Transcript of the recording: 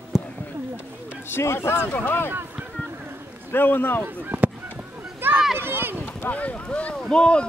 Ще й пацан. Де вона? Nu.